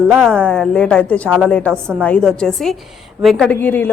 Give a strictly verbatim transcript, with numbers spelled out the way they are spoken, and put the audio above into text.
Late అయితే చాలా late వస్తున్నాయి. ఇది వచ్చేసి వెంకటగిరిలో.